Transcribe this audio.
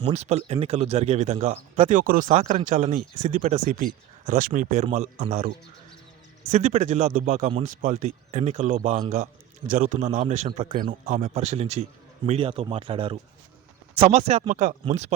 Municipal ఎన్నికలు జరిగే విధంగా ప్రతి ఒక్కరూ సహకరించాలని సిద్దిపేట సిపి రష్మి పెరుమాల్ అన్నారు. సిద్దిపేట జిల్లా దుబ్బాక మున్సిపాలిటీ ఎన్నికల్లో భాగంగా జరుగుతున్న నామినేషన్ ప్రక్రియను ఆమె పరిశీలించి మీడియాతో మాట్లాడారు. సమస్యాత్మక మున్సిపాలిటీ.